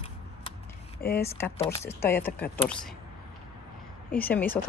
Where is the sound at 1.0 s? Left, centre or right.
Left.